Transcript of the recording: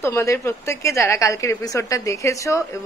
তোমাদের প্রত্যেককে যারা কালকের এপিসোডটা দেখেছো।